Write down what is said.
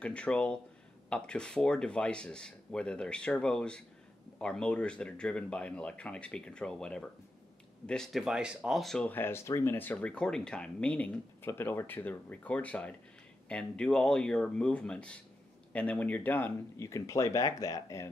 Control up to 4 devices, whether they're servos or motors that are driven by an electronic speed control, whatever. This device also has 3 minutes of recording time, meaning flip it over to the record side and do all your movements, and then when you're done, you can play back that.